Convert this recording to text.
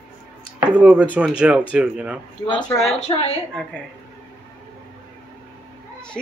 Give a little bit to Angel too, you know. You want to try it? I'll try it. Okay.